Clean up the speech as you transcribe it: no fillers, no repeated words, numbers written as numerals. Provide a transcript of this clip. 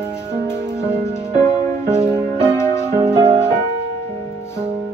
(no speech)